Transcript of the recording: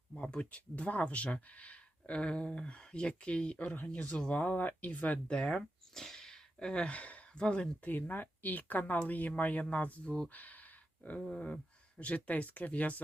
Мабуть, два вже, який організувала і веде Валентина. І канал її має назву "Житейське в'язання".